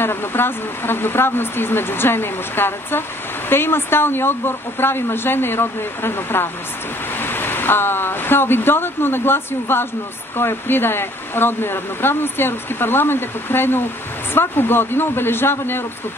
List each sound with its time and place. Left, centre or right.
0.0 s speech: left